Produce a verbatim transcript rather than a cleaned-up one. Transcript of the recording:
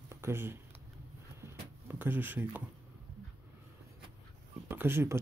Покажи. Покажи шейку. Покажи.